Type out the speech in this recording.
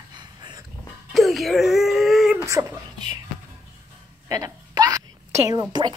The Game Triple H. And okay, a little break.